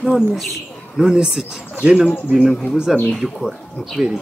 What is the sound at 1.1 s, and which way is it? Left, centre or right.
Speech, centre.